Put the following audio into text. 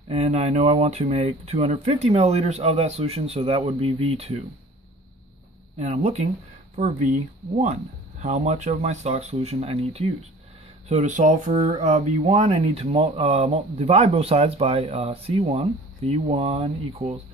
And I know I want to make 250 milliliters of that solution, so that would be V2. And I'm looking for V1, how much of my stock solution I need to use. So to solve for V1, I need to divide both sides by C1. V1 equals